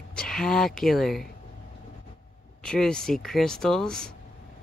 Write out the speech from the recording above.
Spectacular Druzy crystals.